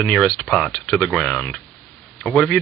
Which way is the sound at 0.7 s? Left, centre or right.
Left.